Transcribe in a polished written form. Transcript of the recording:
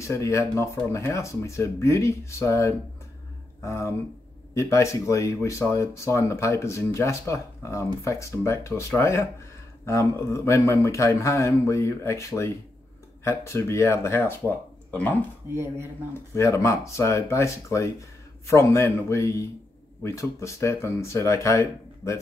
Said he had an offer on the house, and we said, beauty. So it basically, we signed the papers in Jasper, faxed them back to Australia. When we came home, we actually had to be out of the house, what, a month? Yeah, we had a month. We had a month. So basically, from then, we took the step and said, okay,